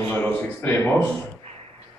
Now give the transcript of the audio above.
Uno de los extremos.